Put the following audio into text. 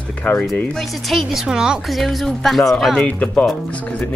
To carry these. Wait to take this one out because it was all battered up. No, I need the box because it